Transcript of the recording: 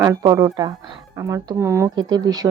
আর পরোটা। আমার তো মোমো খেতে ভীষণ।